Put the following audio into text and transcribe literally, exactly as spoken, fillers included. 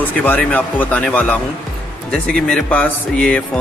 उसके बारे में आपको बताने वाला हूँ। जैसे कि मेरे पास ये फ़ोन।